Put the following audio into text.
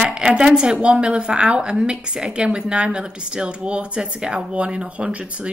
I then take 1 ml of that out and mix it again with 9 ml of distilled water to get a 1 in 100 solution.